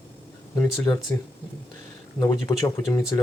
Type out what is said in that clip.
На міцелярці на воді почав, потім міцеляр.